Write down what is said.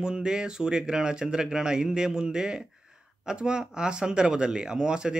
ಮುಂದೆ, ಸೂರ್ಯಗ್ರಹಣ ಚಂದ್ರಗ್ರಹಣ ಹಿಂದೆ ಮುಂದೆ, ಅಥವಾ ಆ ಸಂದರ್ಭದಲ್ಲಿ ಅಮಾವಾಸ್ಯೆ.